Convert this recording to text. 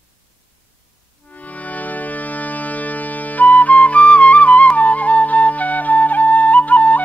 (no speech)